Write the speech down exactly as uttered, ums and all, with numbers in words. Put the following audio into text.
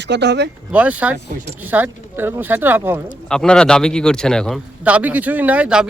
কত হবে? বয়স ষাট ষাট এরকম, ষাটের হাফ হবে। আপনারা দাবি কি করছেন এখন? দাবি কিছুই নাই, দাবি।